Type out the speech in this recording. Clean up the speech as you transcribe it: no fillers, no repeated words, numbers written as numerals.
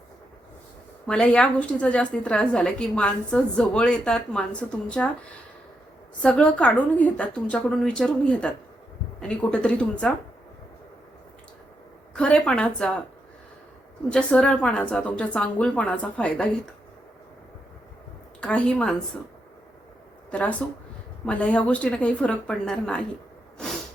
मला या गोष्टीचा जास्ती त्रास झाला की माणसं जवळ येतात, माणसं तुमच्या सगळं काढून घेतात, तुमच्याकडून विचारून घेतात आणि कुठेतरी तुमचा खरेपणाचा, तुमच्या सरळपणाचा, तुमच्या चांगुलपणाचा फायदा घेतात काही माणसं. तर असो, मला ह्या गोष्टीनं काही फरक पडणार नाही.